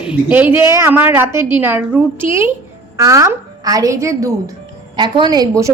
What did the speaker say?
এই যে আমার রাতের ডিনার, রুটি, আম আর এই যে দুধ। এখন এই বসে।